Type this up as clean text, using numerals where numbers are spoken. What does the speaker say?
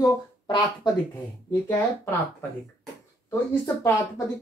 जो प्रातिपदिक है, ये क्या है? प्रातिपदिक। तो इस प्रातिपदिक।